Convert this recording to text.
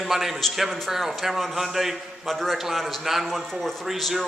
My name is Kevin Farrell, Tameron Hyundai. My direct line is 914-304.